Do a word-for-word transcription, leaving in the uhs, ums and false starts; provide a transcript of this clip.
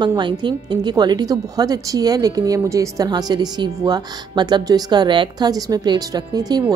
मंगवाई थी। इनकी क्वालिटी तो बहुत अच्छी है, लेकिन ये मुझे इस तरह से रिसीव हुआ। मतलब जो इसका रैक था जिसमें प्लेट्स रखनी थी वो।